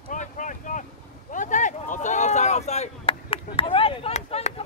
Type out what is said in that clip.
Well done. Offside, offside, offside. All right, fine, fine.